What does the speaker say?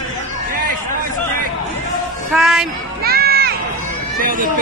Yes, nice, Greg. Time.